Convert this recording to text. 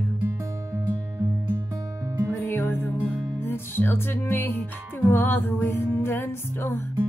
But you're the one that sheltered me through all the wind and storm.